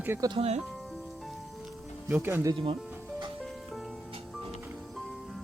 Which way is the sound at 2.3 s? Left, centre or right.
Right.